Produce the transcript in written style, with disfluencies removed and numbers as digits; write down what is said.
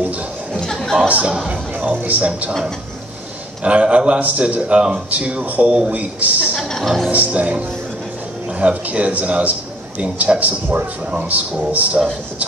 And awesome all at the same time. And I lasted 2 whole weeks on this thing. I have kids, and I was being tech support for homeschool stuff at the